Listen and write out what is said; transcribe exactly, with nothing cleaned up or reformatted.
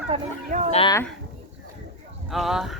Na? Oo.